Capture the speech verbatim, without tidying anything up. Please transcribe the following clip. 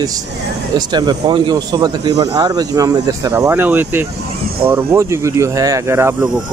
इस इस टाइम पे पहुंच गए। सुबह तकरीबन आठ बजे में हम इधर से रवाना हुए थे और वो जो वीडियो है अगर आप लोगों को।